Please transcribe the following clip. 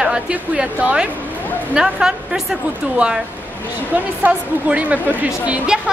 Atje ku jetojmë, na kanë persekutuar. Shikoni sa zbukurime për Krishtlindje.